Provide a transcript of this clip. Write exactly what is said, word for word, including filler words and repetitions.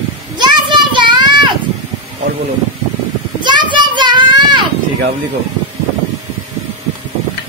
ज से जहाज। और बोलो। ज से जहाज। ठीक है, अब लिखो।